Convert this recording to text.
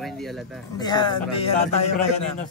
Hindi halata. Hindi halata yung Sabi ni Bra kanina.